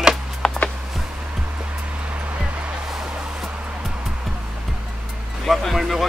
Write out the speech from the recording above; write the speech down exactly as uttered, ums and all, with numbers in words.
Vois comment il me regarde.